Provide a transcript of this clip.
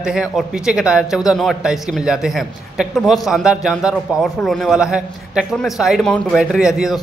हैं और पीछे के टायर 14 9 28 के मिल जाते हैं। ट्रैक्टर बहुत शानदार, जानदार और पावरफुल होने वाला है। ट्रैक्टर में side mount battery रहती है।